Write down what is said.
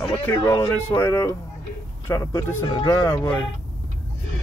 I'm gonna keep rolling this way though. Trying to put this in the driveway.